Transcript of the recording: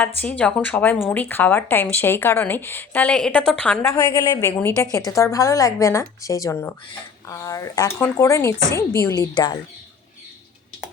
খাচ্ছি যখন সবাই মুড়ি খাওয়ার টাইম, সেই কারণেই। তাহলে এটা তো ঠান্ডা হয়ে গেলে বেগুনিটা খেতে তো আর ভালো লাগবে না, সেই জন্য। আর এখন করে নিচ্ছি বিউলির ডাল।